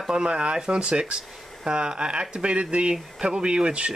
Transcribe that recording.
On my iPhone 6, I activated the Pebblebee, which